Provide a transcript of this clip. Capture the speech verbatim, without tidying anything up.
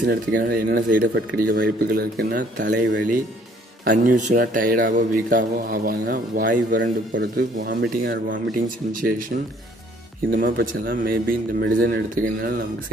எடுத்துக்கிறனால என்னென்ன side effect கிடைக்க வாய்ப்புகள் இருக்குன்னா, தலைவலி, அன்யூஸ்வலாக டயர்டாகவோ வீக்காகவோ ஆவாங்க, வாய் வறண்டு போகிறது, vomiting R vomiting sensation, இந்த மாதிரி பிரச்சனைலாம் மேபி இந்த மெடிசன் எடுத்துக்கிறதுனால நமக்கு.